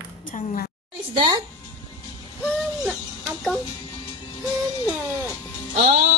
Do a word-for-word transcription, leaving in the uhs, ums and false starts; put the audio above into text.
Chang lang. What is that? I go. Oh.